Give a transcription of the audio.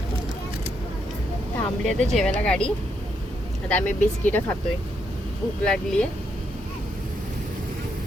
थांबली आता जेवायला गाडी. आता आम्ही बिस्किटं खातोय, भूक लागली आहे.